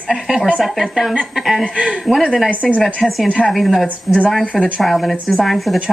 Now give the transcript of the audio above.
Or suck their thumbs. And one of the nice things about Tessie and Tab, even though it's designed for the child and it's designed for the child